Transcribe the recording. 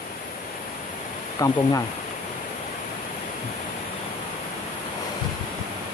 Kampungnya.